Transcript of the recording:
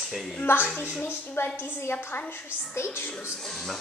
Mach dich nicht über diese japanische Stage lustig.